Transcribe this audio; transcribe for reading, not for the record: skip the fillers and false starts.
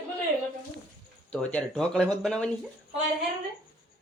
તો અત્યારે ઢોકળે હોત બનાવવાની છે. સવારે હેરું રે.